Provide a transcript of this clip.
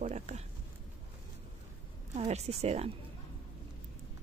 Por acá. A ver si se dan.